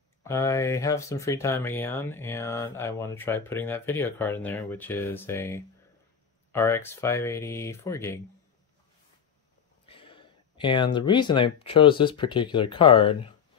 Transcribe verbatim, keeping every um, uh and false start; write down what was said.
I have some free time again, and I want to try putting that video card in there, which is a R X five eighty four gig. And the reason I chose this particular card